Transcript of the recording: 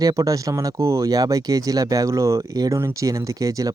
పొటాష్లో మనకు 50 కేజీల బ్యాగులో 7 నుంచి 8 కేజీల.